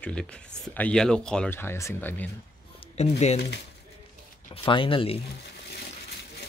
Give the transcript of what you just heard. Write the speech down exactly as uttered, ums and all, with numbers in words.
Tulip, a yellow colored hyacinth, I mean. And then finally,